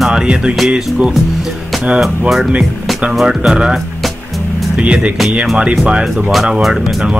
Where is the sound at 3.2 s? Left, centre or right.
Centre.